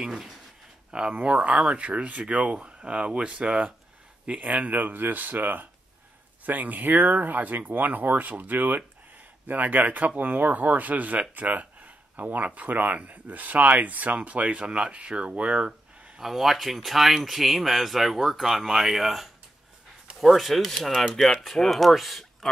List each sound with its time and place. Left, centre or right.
0.0 s speech: centre
0.9 s speech: right
16.2 s speech: centre